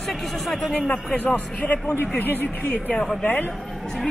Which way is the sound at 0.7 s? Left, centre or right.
Left.